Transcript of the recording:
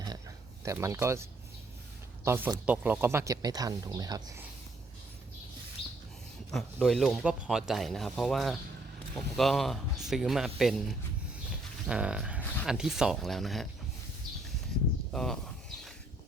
ฮะแต่มันก็ ตอนฝนตกเราก็มาเก็บไม่ทันถูกไหมครับ โดยรวมก็พอใจนะครับ เพราะว่า ผมก็ซื้อมาเป็น อันที่สองแล้วนะฮะ ก็